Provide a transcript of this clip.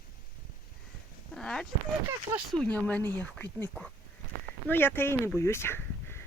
А чи ти яка красуня в мене є в квітнику? Ну, я те і не боюся.